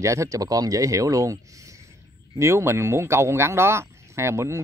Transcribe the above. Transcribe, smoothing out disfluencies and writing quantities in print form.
Giải thích cho bà con dễ hiểu luôn. Nếu mình muốn câu con rắn đó hay là muốn.